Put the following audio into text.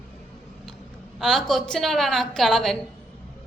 ആ കൊച്ചിനോടാണ് ആ കിളവൻ.